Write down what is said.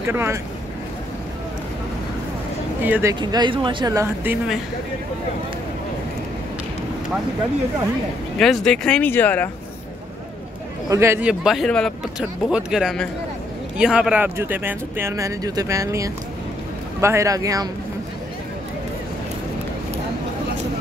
करवाने। ये देखें गाइस माशाल्लाह दिन में गाइस देखा ही नहीं जा रहा। और गाइस ये बाहर वाला पत्थर बहुत गर्म है, यहाँ पर आप जूते पहन सकते हैं और मैंने जूते पहन लिए हैं। बाहर आ गए हम।